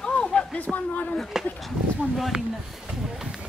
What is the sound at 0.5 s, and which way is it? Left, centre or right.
Speech, left.